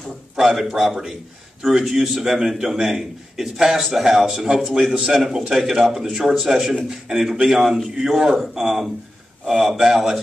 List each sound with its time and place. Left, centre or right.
0.4 s a man's voice: centre